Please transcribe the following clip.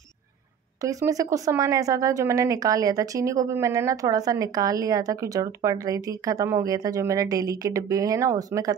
तो इसमें से कुछ सामान ऐसा था जो मैंने निकाल लिया था। चीनी को भी मैंने ना थोड़ा सा निकाल लिया था क्योंकि ज़रूरत पड़ रही थी, ख़त्म हो गया था जो मेरा डेली के डिब्बे हैं ना उसमें।